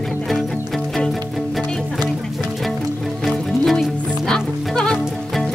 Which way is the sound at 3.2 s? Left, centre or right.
Centre.